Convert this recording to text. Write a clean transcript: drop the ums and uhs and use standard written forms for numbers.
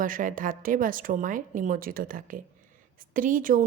ডিম্বাশয়ের ধাত্রে বা স্ট্রোমায় নিমজ্জিত থাকে। স্ত্রী যৌন।